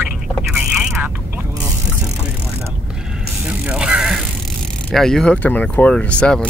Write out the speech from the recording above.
You may hang up. It's a big one though. There we go. Yeah, you hooked him at 6:45.